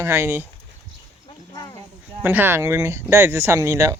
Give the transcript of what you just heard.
ไฮ่นี่ มันห่างเบิ่งนี่ ได้แต่ส่ำนี้แล้ว